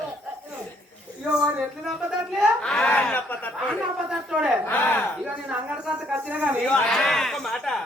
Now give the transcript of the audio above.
ఇగో వాడు ఎట్లా నప్పతట్లే? నప్పతట్టోడే. ఇక నేను అంగడి సంతకు వచ్చినా కానీ ఒక మాట.